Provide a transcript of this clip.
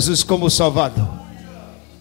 Jesus como Salvador.